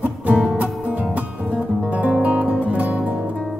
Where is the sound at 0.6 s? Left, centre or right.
Right.